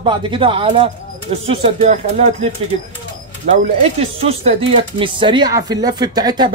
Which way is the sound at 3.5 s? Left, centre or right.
Right.